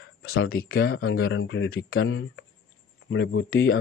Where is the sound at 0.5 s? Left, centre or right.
Left.